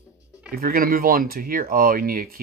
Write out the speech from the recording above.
If you're going to move on to here, oh, you need a key.